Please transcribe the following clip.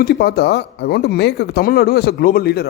சுற்றி பார்த்தா, I want to make Tamil Nadu as a global leader.